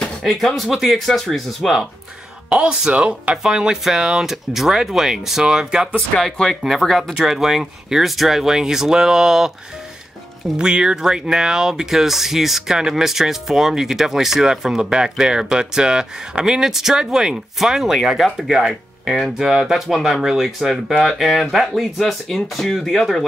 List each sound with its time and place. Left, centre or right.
0.3 s speech: centre
0.9 s speech: centre
2.5 s speech: centre
3.4 s speech: centre
6.4 s speech: centre
7.2 s speech: centre
10.6 s speech: centre